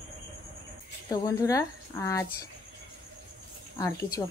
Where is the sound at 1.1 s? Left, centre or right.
Centre.